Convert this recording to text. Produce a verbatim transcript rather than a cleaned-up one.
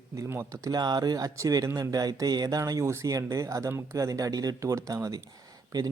ഇതിൽ മൊത്തത്തിൽ ആറ് അച്ച് വരുന്നുണ്ട്. അതിലത്തെ ഏതാണോ യൂസ് ചെയ്യേണ്ടത് അത് നമുക്ക് അതിന്റെ അടിയിൽ ഇട്ട് കൊടുത്താൽ മതി. അപ്പോൾ ഇതിന്.